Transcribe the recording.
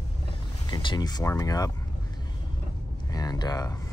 Continue forming up and